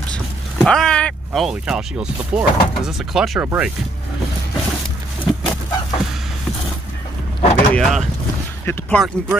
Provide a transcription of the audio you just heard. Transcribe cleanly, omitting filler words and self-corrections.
All right. Holy cow, she goes to the floor. Is this a clutch or a brake? Maybe hit the parking brake.